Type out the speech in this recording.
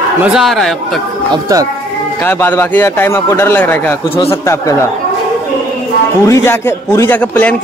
मजा आ रहा है अब तक। अब तक क्या बात, बाकी टाइम आपको डर लग रहा है क्या? कुछ हो सकता है आपके साथ? पुरी जाके प्लान।